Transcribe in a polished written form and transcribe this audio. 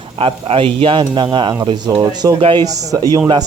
At ayan na nga ang result. So guys, yung lasa